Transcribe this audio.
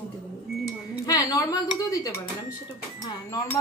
হ্যাঁ, নর্মাল দুধও দিতে পারেন, আমি সেটা হ্যাঁ নর্মাল।